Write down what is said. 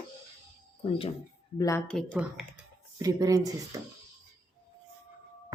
కొంచెం బ్లాక్ ఎక్కువ ప్రిఫరెన్స్ ఇస్తాం.